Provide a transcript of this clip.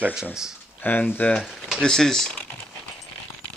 Reflections. And this is.